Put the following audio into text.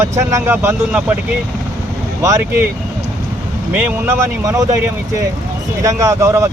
స్వచ్ఛందంగా బంద్ ఉన్నప్పటికీ వారికి మేము ఉన్నామని మనోధైర్యం ఇచ్చే విధంగా గౌరవ.